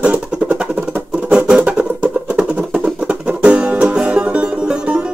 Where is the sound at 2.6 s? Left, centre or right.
Right.